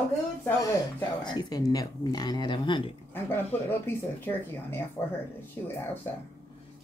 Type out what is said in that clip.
Good, so good. So she said no, 9 out of 100. I'm going to put a little piece of turkey on there for her to chew it out. So.